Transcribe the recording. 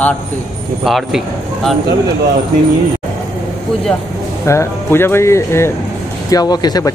आरती। आरती। पत्नी नहीं है। पूजा। पूजा भाई, क्या हुआ, कैसे?